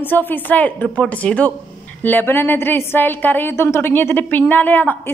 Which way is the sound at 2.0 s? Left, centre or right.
Left.